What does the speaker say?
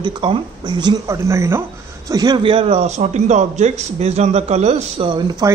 Arm by using Arduino Uno. So here we are sorting the objects based on the colors in 5